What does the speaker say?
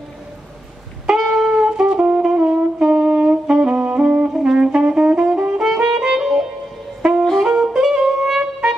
(no speech)